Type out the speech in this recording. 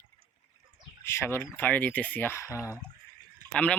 সাগর পাড়ি দিতেছি। আহা, আমরা।